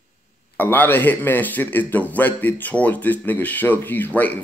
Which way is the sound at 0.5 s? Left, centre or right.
Left.